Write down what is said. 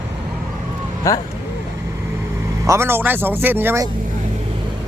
ฮะ อ๋อ มันออกได้สองเส้นใช่ไหม?